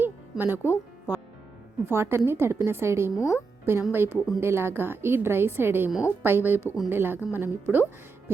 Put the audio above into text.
మనకు వాటర్ని తడిపిన సైడ్ ఏమో పెనం వైపు ఉండేలాగా, ఈ డ్రై సైడ్ ఏమో పై వైపు ఉండేలాగా మనం ఇప్పుడు.